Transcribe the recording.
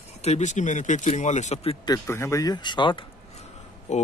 23 की मैन्युफैक्चरिंग वाले सफेद ट्रैक्टर हैं भाई ये 60।